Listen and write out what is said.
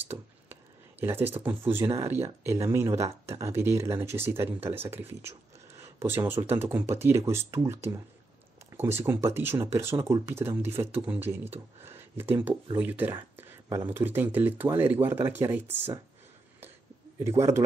E la testa confusionaria è la meno adatta a vedere la necessità di un tale sacrificio. Possiamo soltanto compatire quest'ultimo, come si compatisce una persona colpita da un difetto congenito. Il tempo lo aiuterà, ma la maturità intellettuale riguarda la chiarezza, riguardo.